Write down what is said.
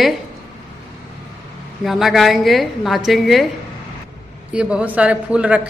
गाना गाएंगे, नाचेंगे। ये बहुत सारे फूल रखे।